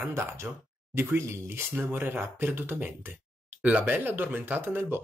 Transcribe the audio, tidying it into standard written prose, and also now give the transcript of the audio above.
Randagio, di cui Lilli si innamorerà perdutamente. La bella addormentata nel bosco.